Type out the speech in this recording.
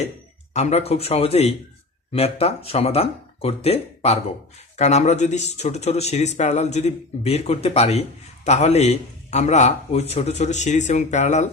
আমরা খুব সহজেই ম্যাথটা সমাধান করতে পারবো। কারণ আমরা যদি ছোট ছোট সিরিজ প্যারালাল যদি বের করতে পারি, তাহলে আমরা ওই ছোট ছোট সিরিজ এবং প্যারালাল।